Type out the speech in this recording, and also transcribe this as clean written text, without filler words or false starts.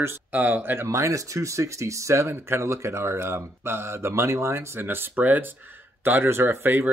At a minus 267, kind of look at our the money lines and the spreads. Dodgers are a favorite.